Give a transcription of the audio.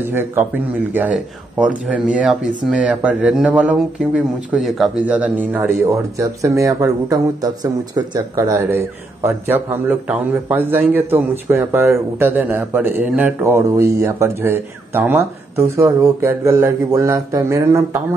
जो है कपिन मिल गया है। और जो है मैं आप इसमें यहाँ पर रहने वाला हूँ क्योंकि मुझको ये काफ़ी ज़्यादा नींद आ रही है। और जब से मैं यहाँ पर उठा हूँ तब से मुझको चक्कर आ रहे हैं। और जब हम लोग टाउन में पहुँच जाएंगे तो मुझको यहाँ पर उठा देना यहाँ पर एनेट और वही यहाँ पर जो है तामा। तो उसके बाद वो कैट गर्ल लड़की बोलना लगता है मेरा नाम टामा।